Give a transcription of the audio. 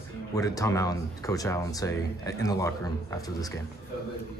What did Tom Allen, Coach Allen, say in the locker room after this game?